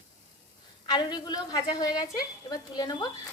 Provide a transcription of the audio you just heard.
আলুরিগুলো ভাজা হয়ে গেছে, এবার তুলে নেবো।